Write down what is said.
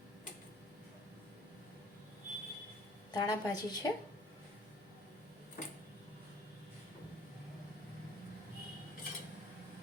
ધાણા ભાજી છે.